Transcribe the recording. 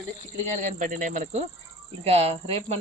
చిక్కుడుకాయలు కానీ పడినాయి మనకు. ఇంకా రేపు మనం.